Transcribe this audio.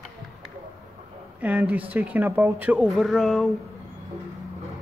And it's taking about over.